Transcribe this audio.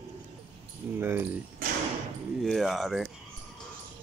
नहीं जी, ये आ रहे।